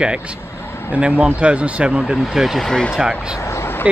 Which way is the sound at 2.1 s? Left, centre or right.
Centre.